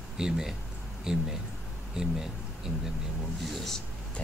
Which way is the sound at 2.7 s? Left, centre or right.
Centre.